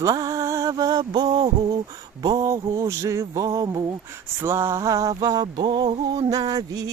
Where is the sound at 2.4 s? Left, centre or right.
Right.